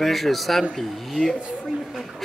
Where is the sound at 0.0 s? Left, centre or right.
Centre.